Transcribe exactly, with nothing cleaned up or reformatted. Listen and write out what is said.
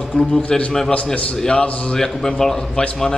Klubu, který jsme vlastně s, já s Jakubem Weissmanem.